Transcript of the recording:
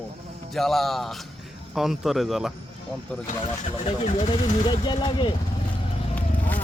জ্বালা। অন্তরে জ্বালা। অন্তরে জ্বালা, মাশাআল্লাহ। এটা কি মিরাজ লাগে?